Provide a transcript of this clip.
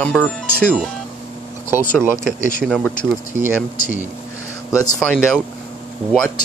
Number 2. A closer look at issue number 2 of TMT. Let's find out what